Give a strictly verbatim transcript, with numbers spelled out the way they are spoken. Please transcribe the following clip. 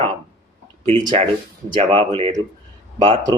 పిలిచాడు. జవాబు లేదు. బాత్రూమ్.